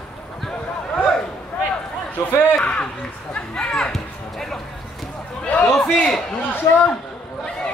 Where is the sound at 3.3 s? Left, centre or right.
Centre.